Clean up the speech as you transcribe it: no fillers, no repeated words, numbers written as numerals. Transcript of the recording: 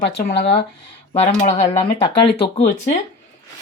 பச்சை மிளகா, வர மிளகா எல்லாமே தக்காளி தொக்கு வச்சு.